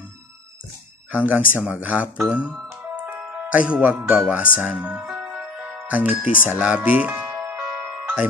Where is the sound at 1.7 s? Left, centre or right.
Centre.